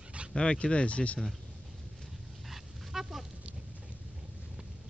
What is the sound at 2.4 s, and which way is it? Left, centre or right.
Dog, centre.